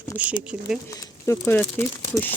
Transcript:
Bu şekilde dekoratif kuş.